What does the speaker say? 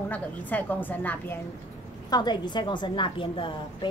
那个鱼菜共生那边，放在鱼菜共生那边的杯。